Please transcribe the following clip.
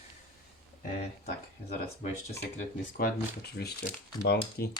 Tak, zaraz, bo jeszcze sekretny składnik, oczywiście Bounty.